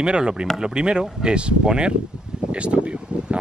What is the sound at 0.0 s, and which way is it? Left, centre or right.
Speech, right.